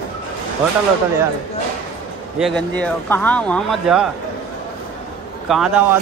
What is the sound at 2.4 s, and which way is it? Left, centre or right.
Speech, centre.